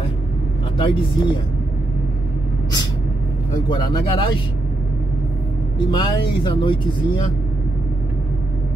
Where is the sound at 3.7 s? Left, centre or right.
Centre.